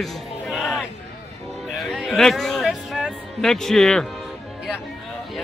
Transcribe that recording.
Next year. Yeah.